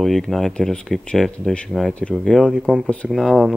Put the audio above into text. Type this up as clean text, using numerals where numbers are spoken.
Į igniterius kaip čia ir tada iš igniterių vėl į kompo signalą.